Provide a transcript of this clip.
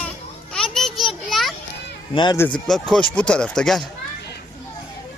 Nerede zıplak? Nerede zıplak? Koş bu tarafta gel.